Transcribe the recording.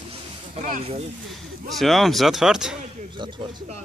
Всё, მზად ვართ? მზად ვართ.